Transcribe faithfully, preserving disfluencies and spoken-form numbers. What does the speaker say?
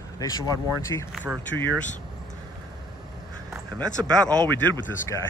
Nationwide warranty for two years. And that's about all we did with this guy.